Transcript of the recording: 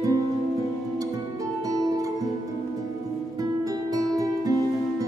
(no speech)